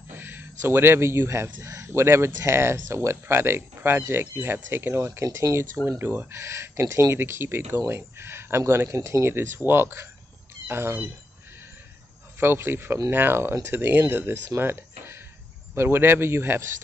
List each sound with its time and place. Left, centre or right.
0.1 s a sound: right
0.6 s speech: right
12.4 s speech: right